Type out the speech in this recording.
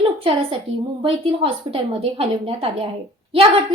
उपचारासाठी मुंबईतील हॉस्पिटलमध्ये हलवण्यात आले आहे. या घटने.